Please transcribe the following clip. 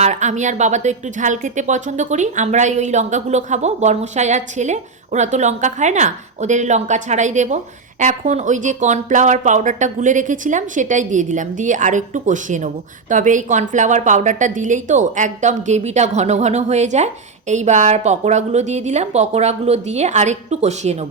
আর আমি আর বাবা তো একটু ঝাল খেতে পছন্দ করি, আমরাই ওই লঙ্কাগুলো খাবো। বরমশাই আর ছেলে ওরা তো লঙ্কা খায় না, ওদের লঙ্কা ছাড়াই দেবো। এখন ওই যে কর্নফ্লাওয়ার পাউডারটা গুলে রেখেছিলাম সেটাই দিয়ে দিলাম, দিয়ে আরও একটু কষিয়ে নেবো। তবে এই কর্নফ্লাওয়ার পাউডারটা দিলেই তো একদম গ্রেভিটা ঘন ঘন হয়ে যায়। এইবার পকোড়াগুলো দিয়ে দিলাম, পকোড়াগুলো দিয়ে আর একটু কষিয়ে নেবো।